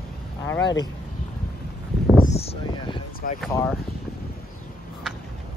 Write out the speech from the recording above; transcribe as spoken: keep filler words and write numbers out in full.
Alrighty. So yeah, that's my car.